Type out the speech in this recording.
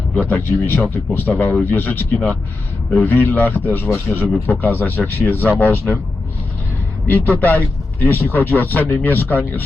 W latach 90. powstawały wieżyczki na willach też właśnie, żeby pokazać, jak się jest zamożnym. I tutaj, jeśli chodzi o ceny mieszkań,